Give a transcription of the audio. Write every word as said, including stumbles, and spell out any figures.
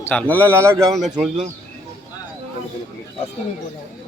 चालू. नल्ला लाला गाव मैं छोड़ दूँ.